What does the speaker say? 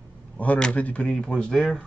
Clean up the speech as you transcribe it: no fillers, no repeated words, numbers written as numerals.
150 Panini points there.